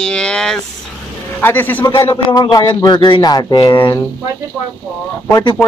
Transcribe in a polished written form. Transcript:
Yes! Ate sis, magkano po yung Hungarian burger natin? 44 po. 44.